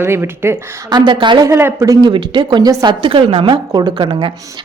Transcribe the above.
விட்டுட்டு அந்த களைகளை பிடுங்கி விட்டுட்டு கொஞ்சம் சத்துக்கள் நம்ம கொடுக்கணுங்க.